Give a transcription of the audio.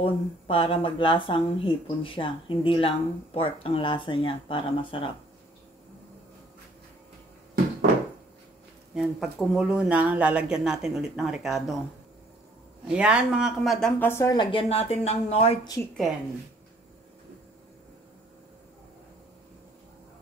Para maglasang hipon siya. Hindi lang pork ang lasa niya para masarap. Yan, pag kumulo na, lalagyan natin ulit ng rekado. Ayan, mga kamadam kasir, lagyan natin ng Knorr chicken.